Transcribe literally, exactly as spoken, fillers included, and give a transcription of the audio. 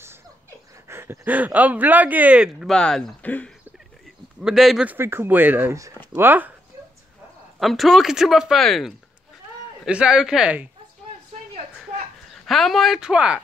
I'm vlogging, man. My neighbours think I'm weirdos. What? I'm talking to my phone. Is that okay? That's why I'm saying you're a twat. How am I a twat?